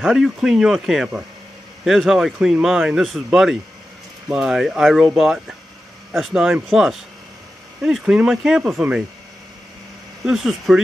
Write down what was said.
How do you clean your camper? Here's how I clean mine. This is Buddy, my iRobot S9 Plus, and he's cleaning my camper for me. This is pretty.